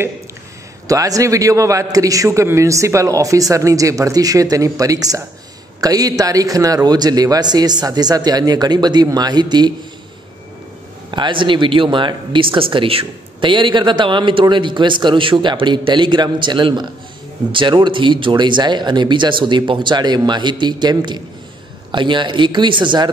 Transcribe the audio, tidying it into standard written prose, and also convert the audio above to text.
તો આજની વિડીયોમાં વાત કરીશું કે મ્યુનિસિપલ ઓફિસરની જે ભરતી છે તેની પરીક્ષા કઈ તારીખના રોજ લેવાશે, સાથે સાથે અન્ય ઘણી બધી માહિતી આજની વિડીયોમાં ડિસ્કસ કરીશું. તૈયારી કરતા તમામ મિત્રોને રિક્વેસ્ટ કરું છું કે આપણી ટેલિગ્રામ ચેનલમાં જરૂરથી જોડાઈ જાય અને બીજા સુધી પહોંચાડે માહિતી, કેમ કે અહીંયા 21,000.